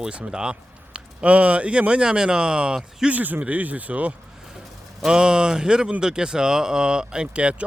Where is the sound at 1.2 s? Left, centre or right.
Right.